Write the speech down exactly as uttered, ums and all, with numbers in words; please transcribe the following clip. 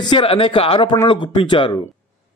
కేసీఆర్ అనేక ఆరోపణలు గుప్పించారు.